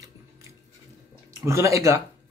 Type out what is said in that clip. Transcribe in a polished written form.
Ubos ko na egg ah.